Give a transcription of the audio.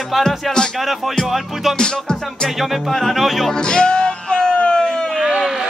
Paras y a la cara follo al puto Milhojas aunque yo me paranoio. ¡Tiempo!